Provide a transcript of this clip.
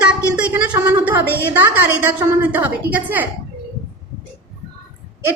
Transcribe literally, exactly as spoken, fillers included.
দাগ কিন্তু এখানে সমান হতে হবে, এ দাগ আর এই দাগ সমান হতে হবে, ঠিক আছে?